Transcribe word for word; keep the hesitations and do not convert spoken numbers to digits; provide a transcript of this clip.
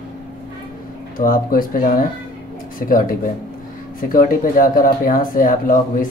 तो आपको इस पे जाना है सिक्योरिटी पे। सिक्योरिटी पे जाकर आप यहाँ से ऐप लॉक भी।